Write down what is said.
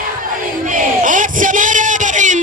Arts പറയുന്നേ.